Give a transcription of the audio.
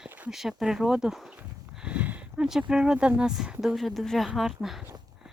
Лише природу. Адже природа в нас дуже-дуже гарна.